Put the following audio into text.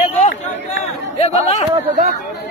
एगो ला।